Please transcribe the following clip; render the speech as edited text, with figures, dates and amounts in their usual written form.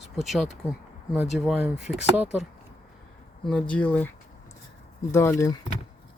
Спочатку надіваємо фіксатор, наділи. Далі.